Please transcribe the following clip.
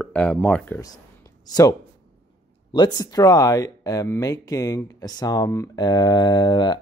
markers. So let's try making some